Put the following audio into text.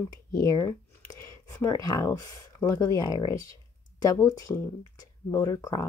Year, Smart House, Luck of the Irish, Double Teamed, Motocross.